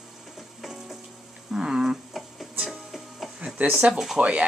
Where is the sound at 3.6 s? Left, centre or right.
Right.